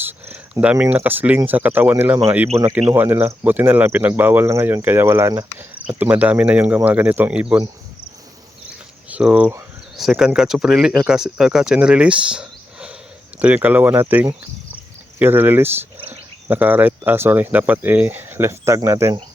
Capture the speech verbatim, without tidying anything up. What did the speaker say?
Ang daming nakasling sa katawan nila, mga ibon na kinuha nila. Buti na lang, pinagbawal na ngayon, kaya wala na. At dumadami na yung mga ganitong ibon. So, second catch of release, uh, catch and release. Ito yung kalawa nating i-release. Naka right, ah sorry, dapat i left tag natin.